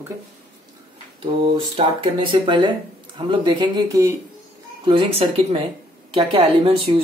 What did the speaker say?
Okay, तो start करने से पहले हम लोग देखेंगे कि क्लोजिंग सर्किट में क्या क्या एलिमेंट्स यूज।